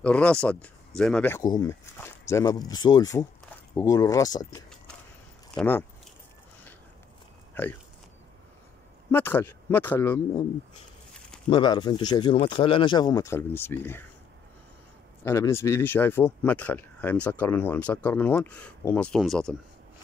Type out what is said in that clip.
الرصد زي ما بيحكوا هم، زي ما بسولفوا بيقولوا الرصد. تمام. هي مدخل، مدخل، ما بعرف أنتم شايفينه مدخل، أنا شايفه مدخل بالنسبة لي، أنا بالنسبة لي شايفه مدخل. هاي مسكر من هون، مسكر من هون، ومزطوم زطم.